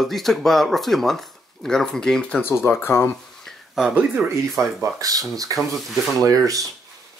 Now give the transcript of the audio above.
These took about roughly a month. I got them from GameStencils.com. I believe they were 85 bucks, and it comes with the different layers.